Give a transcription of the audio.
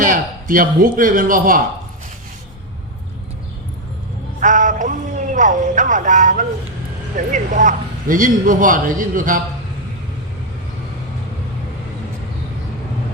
เตรียมบุกเลยเป็นว่าพ่อ ผมเว้าธรรมดามัน อย่างนี้บ่ ได้ยินบ่พ่อได้ยินอยู่ครับ